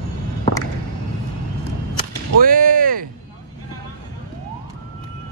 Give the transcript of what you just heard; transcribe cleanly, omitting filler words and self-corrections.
ओए।